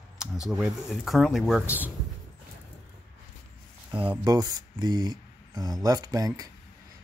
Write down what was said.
So the way that it currently works, both the left bank